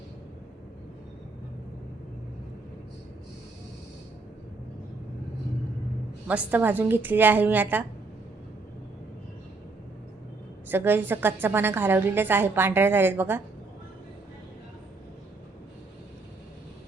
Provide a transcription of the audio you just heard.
मस्त भाजून घेतलेली आहे मी आता. सगळं तिचा कच्चापणा घालवलेलाच आहे, पांढऱ्या झाल्यात बघा.